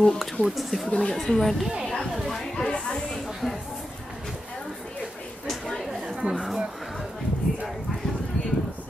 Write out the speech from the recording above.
Walk towards us if we're going to get some red. Wow.